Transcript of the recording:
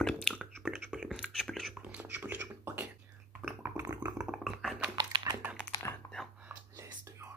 Okay. And now, list your.